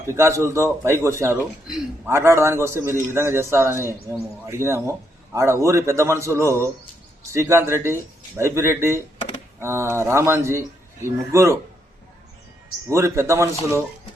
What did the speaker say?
పికాసులతో పైకి వచ్చారు. మాట్లాడడానికి వస్తే మీరు ఈ విధంగా చేస్తారని మేము అడిగినాము. ఆడ ఊరి పెద్ద మనుషులు శ్రీకాంత్ రెడ్డి, బైపిరెడ్డి, రామాంజీ, ఈ ముగ్గురు ఊరి పెద్ద మనుషులు.